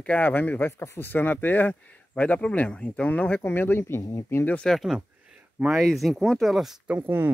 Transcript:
Vai ficar fuçando a terra, vai dar problema. Então não recomendo aipim. Aipim não deu certo não. Mas enquanto elas estão com